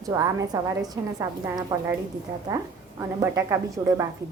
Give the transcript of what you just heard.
જો આ મેં સવારે છે ને સાબુદાણા પલાળી દીધા હતા અને બટાકા બી જોડે બાફી.